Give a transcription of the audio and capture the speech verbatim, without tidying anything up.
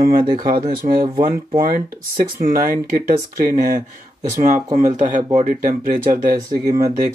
मैं दिखा दूं, इसमें one point six nine की टच स्क्रीन है। इसमें आपको मिलता है बॉडी टेम्परेचर, जैसे कि मैं देख।